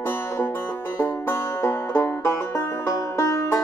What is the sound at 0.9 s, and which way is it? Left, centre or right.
Music, left.